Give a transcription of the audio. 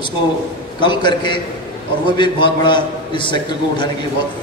उसको कम करके, और वो भी एक बहुत बड़ा इस सेक्टर को उठाने के लिए बहुत।